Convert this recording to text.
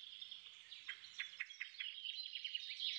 (no speech)